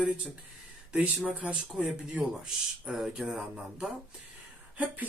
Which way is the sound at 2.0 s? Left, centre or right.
Right.